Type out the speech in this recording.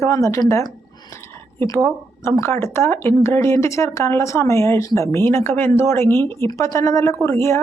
വന്നിട്ടുണ്ട്. ഇപ്പോൾ നമുക്ക് അടുത്ത ഇൻഗ്രീഡിയൻറ്റ് ചേർക്കാനുള്ള സമയമായിട്ടുണ്ട്. മീനൊക്കെ വെന്ത് തുടങ്ങി. ഇപ്പം തന്നെ നല്ല കുറുകിയ.